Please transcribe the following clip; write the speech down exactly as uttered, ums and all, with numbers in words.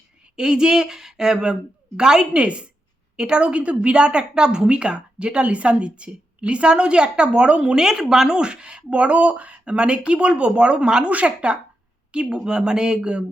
এই যে গাইডনেস, এটারও কিন্তু বিরাট একটা ভূমিকা যেটা লিসান দিচ্ছে। লিসানও যে একটা বড় মনের মানুষ, বড় মানে কি বলবো, বড় মানুষ একটা, কি মানে।